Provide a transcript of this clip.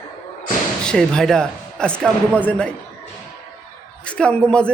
সেই ভাইটা আজকে আমগো মাঝে নাই, আজকে আমগো মাঝে।